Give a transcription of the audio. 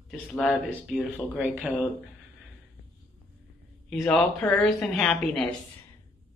Just love his beautiful gray coat. He's all purrs and happiness.